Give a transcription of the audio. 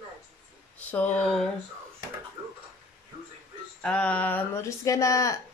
So, I'm just gonna